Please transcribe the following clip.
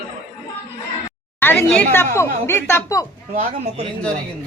అది నీ తప్పు, నీ తప్పు. నువ్వు ఆగమ్మ, ఒక్క నిమిషం. జరిగింది?